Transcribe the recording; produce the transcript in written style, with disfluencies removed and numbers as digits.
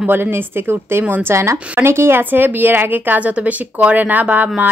কম্বলের নিচ থেকে উঠতেই মন চায় না। অনেকেই আছে বিয়ের আগে কাজ অত বেশি করে না, বা মা।